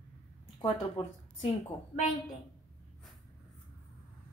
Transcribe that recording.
4 por 5. 20.